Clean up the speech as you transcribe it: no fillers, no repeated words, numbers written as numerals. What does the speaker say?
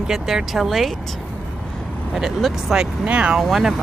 Get there till late, but it looks like now one of